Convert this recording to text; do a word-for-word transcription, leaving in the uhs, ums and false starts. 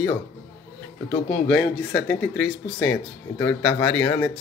Ó, eu tô com um ganho de setenta e três por cento. Então ele tá variando entre